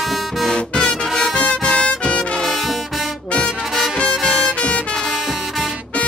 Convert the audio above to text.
(no speech)